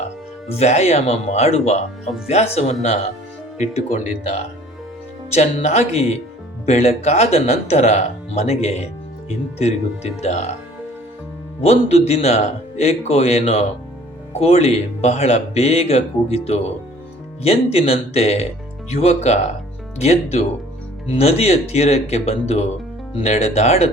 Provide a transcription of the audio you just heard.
ವ್ಯಾಯಾಮ ಮಾಡುವ ಹವ್ಯಾಸವನ್ನ ಇಟ್ಟುಕೊಂಡಿದ್ದ. ಚೆನ್ನಾಗಿ ಬೆಳಕಾದ ನಂತರ ಮನೆಗೆ ಹಿಂತಿರುಗುತ್ತಿದ್ದ. ಒಂದು ದಿನ ಏಕೋ ಏನೋ ಕೋಳಿ ಬಹಳ ಬೇಗ ಕೂಗಿತು. ಎಂದಿನಂತೆ ಯುವಕ ಎದ್ದು ನದಿಯ ತೀರಕ್ಕೆ ಬಂದು ನಡೆದಾಡ.